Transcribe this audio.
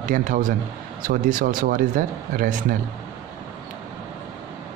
10,000. So this also, what is that? Rational.